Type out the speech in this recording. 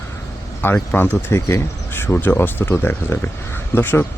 আরেক প্রান্ত থেকে সূর্য অস্তটাও দেখা যাবে। দর্শক,